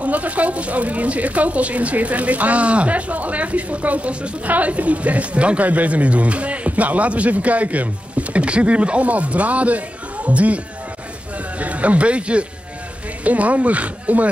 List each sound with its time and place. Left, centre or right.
0.0 s speech: right